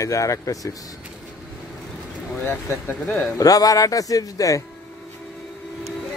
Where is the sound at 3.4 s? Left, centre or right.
Left.